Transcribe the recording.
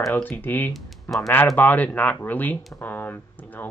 Ltd. Am I mad about it? Not really. You know,